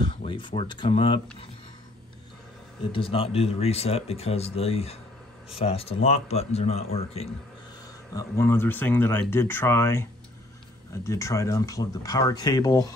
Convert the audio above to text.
Wait for it to come up. It does not do the reset because the FastUnlock buttons are not working. One other thing that I did try to unplug the power cable.